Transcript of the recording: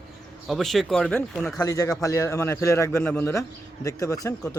অবশ্যই করবেন, কোনো খালি জায়গা মানে ফেলে রাখবেন না বন্ধুরা। দেখতে পাচ্ছেন কত।